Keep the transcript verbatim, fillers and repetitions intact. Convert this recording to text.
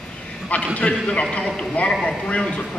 I can tell you that I've talked to a lot of my friends across.